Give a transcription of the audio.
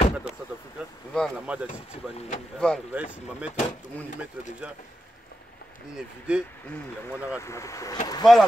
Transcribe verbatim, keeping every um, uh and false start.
Kati ya South Africa. Voilà. Na Mada City banini. Voilà. Tozali nsima maître, tomoni maître déjà nini evide yango wana kaka tona topesa. Voilà.